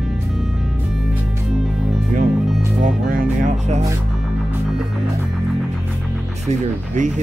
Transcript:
You gonna walk around the outside? See their vehicle.